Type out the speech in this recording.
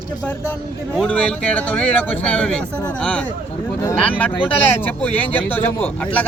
3000 తేడాతోనే ఈడకొచ్చినావు ఇవి. నాన్న పట్టుకుంటాలే, చెప్పు ఏం చెప్తావు చెప్పు. అట్లా.